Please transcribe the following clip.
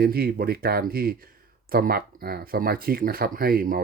น้นที่บริการที่ สมัครสมาชิกนะครับ ให้เหมา